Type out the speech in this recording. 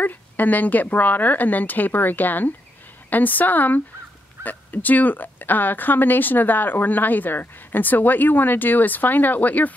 and then get broader and then taper again. And some do a combination of that or neither. And so what you want to do is find out what your